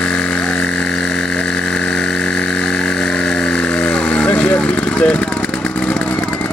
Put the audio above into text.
Takže jak vidíte,